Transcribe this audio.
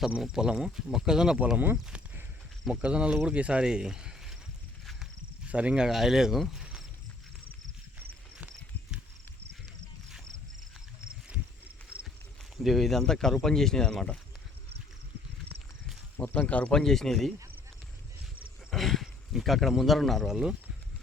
పొలము మొక్కజొన్న పొలము. మొక్కజొన్నలు కూడా ఈసారి సరిగ్గా కాయలేదు. ఇదంతా కరువు పని చేసినది అనమాట. మొత్తం కరువు పని చేసినది. ఇంకా అక్కడ ముందర ఉన్నారు వాళ్ళు.